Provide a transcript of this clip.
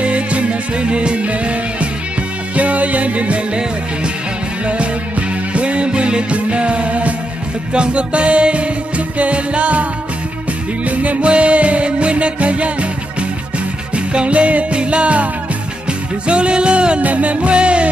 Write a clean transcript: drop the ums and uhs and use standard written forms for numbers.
ချစ်မဆွေနေမယ်အပြောရိုင်းပေမဲ့လည်းသူခံလို့ဝင်းပွင့်လေးသူနာအကောင်ကိုသိချစ်တယ်လားဒီလူငယ်မွေးမွေးနဲ့ခရိုင်ဒီကောင်လေးတီလားလူစိုးလေးလို့နာမည်မွေး။